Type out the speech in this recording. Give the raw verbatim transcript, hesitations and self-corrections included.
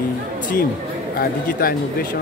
Team uh, Digital Innovation.